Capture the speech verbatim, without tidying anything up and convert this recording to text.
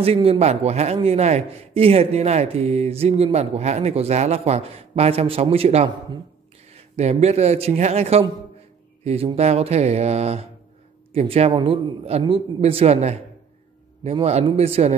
Zin nguyên bản của hãng như này, y hệt như này thì zin nguyên bản của hãng này có giá là khoảng ba trăm sáu mươi triệu đồng. Để biết chính hãng hay không thì chúng ta có thể kiểm tra bằng nút ấn nút bên sườn này. Nếu mà ấn nút bên sườn này.